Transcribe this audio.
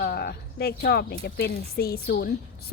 เลขชอบเนี่ยจะเป็น 40